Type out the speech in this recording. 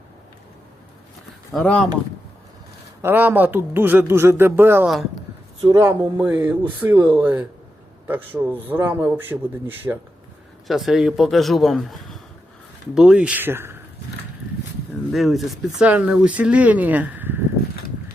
Рама. Рама тут дуже-дуже дебела. Цю раму ми усилили, так що з рами взагалі буде ніщак. Зараз я її покажу вам ближче. Дивіться, спеціальне усилення.